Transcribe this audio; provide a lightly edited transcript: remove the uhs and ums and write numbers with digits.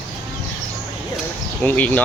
อุงอิง